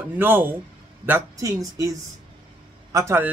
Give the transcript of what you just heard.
Now that things is at a